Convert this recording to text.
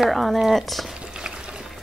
On it.